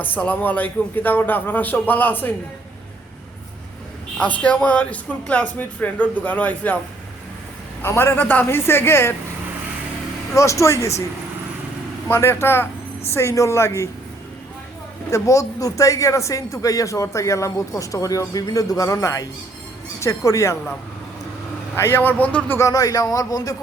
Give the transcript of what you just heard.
আসসালামু আলাইকুম, কিতা কররা আপনারা সব ভালা আছইন? আজকে আমার স্কুল ক্লাসমেট ফ্রেন্ডর দোকানো আইছলাম। আমার একটা দামি জ্যাকেট নষ্ট অই গেছে, মানে একটা চেইনর লাগি। তে বউত দূর থাকি গিয়া একটা চেইন তুকাইয়া শহর থাকি আনলাম, বউত কষ্ট করি, বিভিন্ন দোকানো নাই, চেক করি আনলাম। আই আমার বন্ধুর দোকানো আইলাম, আমার বন্ধু।